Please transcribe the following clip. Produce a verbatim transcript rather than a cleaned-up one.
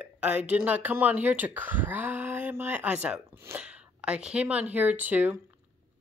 I did not come on here to cry my eyes out. I came on here to